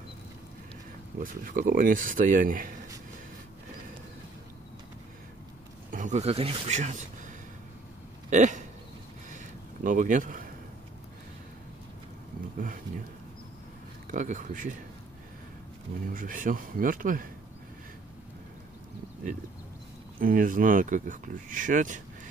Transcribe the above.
Господи, в каком они состоянии? Ну-ка, как они включаются? Кнопок нет? Ну-ка, нет. Как их включить? Они уже все мертвые. Не знаю, как их включать.